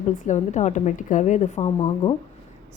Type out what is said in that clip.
வந்துட்டு ஆட்டோமேட்டிக்காகவே அது ஃபார்ம் ஆகும்.